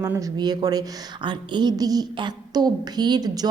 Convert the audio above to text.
মানুষ বিয়ে করে। আর এই দিকে এত ভিড়।